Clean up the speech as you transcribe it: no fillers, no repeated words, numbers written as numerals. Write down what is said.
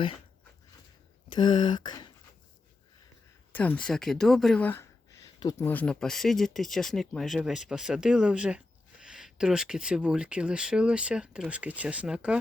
Так. Там всякі добрива. Тут можна посидіти. Часник майже весь посадила вже. Трошки цибульки лишилося, трошки чеснока.